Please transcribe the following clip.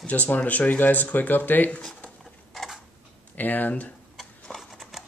I just wanted to show you guys a quick update, and